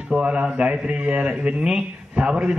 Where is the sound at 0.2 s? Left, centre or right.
Right.